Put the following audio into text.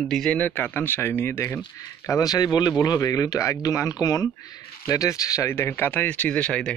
ডিজাইনের কাতান শাড়ি নিয়ে। দেখেন, কাতান শাড়ি বললে ভুল হবে, এগুলো কিন্তু একদম আনকমন লেটেস্ট শাড়ি। দেখেন, কাঁথা স্টিচের শাড়ি। দেখেন।